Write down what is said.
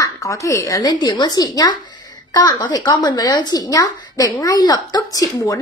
Có thể lên tiếng cho chị nhá. Các bạn có thể comment vào đây cho chị nhá, để ngay lập tức chị muốn.